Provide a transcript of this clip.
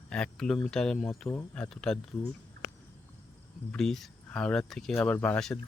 1 কিলোমিটারের মতো এতটা দূর ব্রিজ হাওড়া থেকে আবার বারাসাত।